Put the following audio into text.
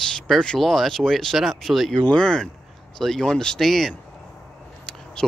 Spiritual law, that's the way it's set up, so that you learn, so that you understand. So